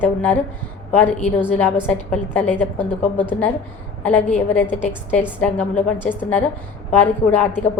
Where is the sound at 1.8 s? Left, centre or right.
Centre.